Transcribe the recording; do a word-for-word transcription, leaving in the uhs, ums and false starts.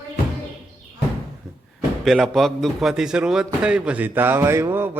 પેલા પગ દુખવાથી શરૂઆત થઈ, પછી તાવ આવ્યો.